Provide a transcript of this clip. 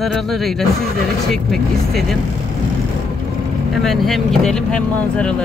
Manzaralarıyla sizlere çekmek istedim. Hemen hem gidelim hem manzaraları.